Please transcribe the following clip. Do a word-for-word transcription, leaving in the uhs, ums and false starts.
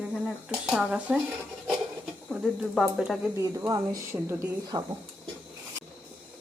এখানে একটু শাক আছে, ওদের দুই বাপ বেটাকে দিয়ে দেবো, আমি সেদ্ধ দিয়েই খাবো।